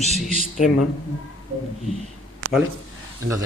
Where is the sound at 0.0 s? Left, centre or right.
Centre.